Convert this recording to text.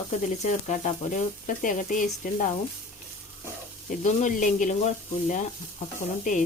ഒക്കെ ഇതിൽ ചേർക്കാം കേട്ടോ. അപ്പോൾ ഒരു പ്രത്യേക ടേസ്റ്റ് ഉണ്ടാവും. ഇതൊന്നും ഇല്ലെങ്കിലും കുഴപ്പമില്ല, അപ്പോഴും ടേസ്റ്റ്.